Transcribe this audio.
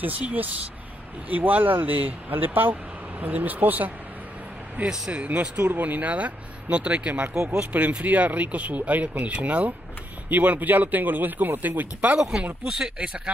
Sencillo, es igual al de Pau, al de mi esposa. No es turbo ni nada, no trae quemacocos, pero enfría rico su aire acondicionado. Y bueno, pues ya lo tengo, les voy a decir cómo lo tengo equipado, cómo lo puse. Es acá.